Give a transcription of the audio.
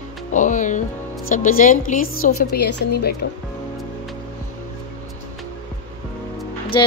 और सब जैन प्लीज़ सोफे पे ऐसे नहीं बैठो।